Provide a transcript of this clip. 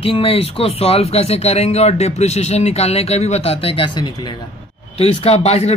में इसको सॉल्व कैसे करेंगे और डेप्रिसिएशन निकालने का भी बताते हैं कैसे निकलेगा। तो इसका 22।